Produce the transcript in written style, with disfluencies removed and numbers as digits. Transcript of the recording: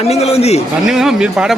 రన్నింగ్లో ఉంది. రన్నింగ్ మీరు పాట.